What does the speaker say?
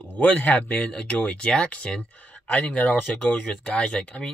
would have been Adoree Jackson. I think that also goes with guys like, I mean,